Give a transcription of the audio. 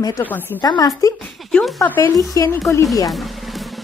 Metro con cinta mastic y un papel higiénico liviano.